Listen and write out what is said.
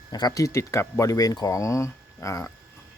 นะครับที่ติดกับบริเวณของ